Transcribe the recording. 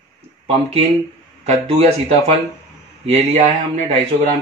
Pumpkin, कद्दू या सीताफल ये लिया है हमने 250 ग्राम।